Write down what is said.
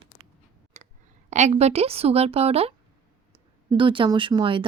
এক বাটি sugar powder, 2 চামচ ময়দা।